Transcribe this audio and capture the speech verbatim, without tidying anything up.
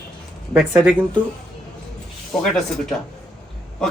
Back সাইডে কিন্তু pocket আছে দুটা।